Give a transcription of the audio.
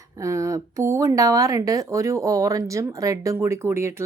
പൂവുണ്ടാവാറുണ്ട്. ഒരു ഓറഞ്ചും റെഡും കൂടി കൂടിയിട്ടുള്ള.